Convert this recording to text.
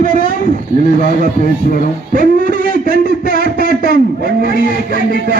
வரும் இழிவாக பேசி வரும் பொன்முடியை கண்டித்த ஆர்ப்பாட்டம். பொன்முடியை கண்டித்த.